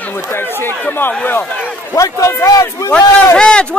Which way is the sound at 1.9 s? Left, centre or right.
Left.